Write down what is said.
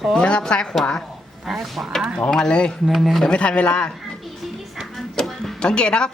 นี่นะครับซ้ายขวา ซ้ายขวา ต่อกันเลย เดี๋ยวไม่ทันเวลา สังเกตนะครับ